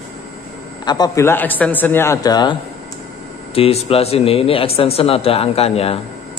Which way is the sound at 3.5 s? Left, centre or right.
Left.